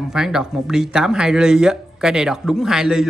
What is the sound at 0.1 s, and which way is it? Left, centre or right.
Speech, centre.